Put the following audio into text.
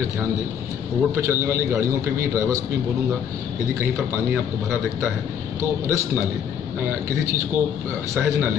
ध्यान दें। रोड पर चलने वाली गाड़ियों पे भी ड्राइवर्स को भी बोलूँगा, यदि कहीं पर पानी आपको भरा दिखता है तो रिस्क ना लें, किसी चीज़ को सहज ना लें।